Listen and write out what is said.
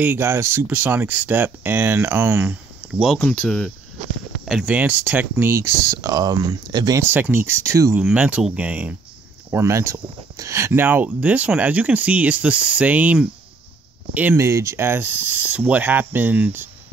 Hey guys, Supersonic Step, and welcome to Advanced Techniques 2 Mental Game, or Mental. Now, this one, as you can see, it's the same image as what happened.